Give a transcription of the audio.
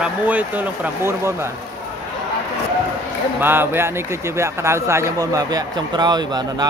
6-9បងបាទ។ បាទវគ្គនេះគឺជាវគ្គក្តៅសាច់បងប្អូនបាទវគ្គចុងក្រោយបាទដណ្ដើ